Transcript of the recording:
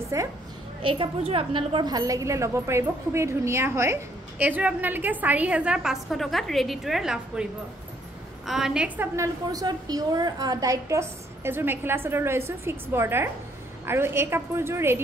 এই কাপোৰযোৰ আপোনালোকৰ ভাল লাগিলে ল'ব পাৰিব, খুবেই ধুনীয়া হয়। এইযোৰ আপোনালোকে 4500 টকাত ৰেডি টু ৱেৰ লাভ কৰিব। নেক্সট আপোনালোকৰ ওচৰত পিয়'ৰ ডাইটছ এযোৰ মেখেলা চাদৰ লৈ আহিছোঁ, ফিক্স বৰ্ডাৰ। আৰু এই কাপোৰযোৰ ৰেডি।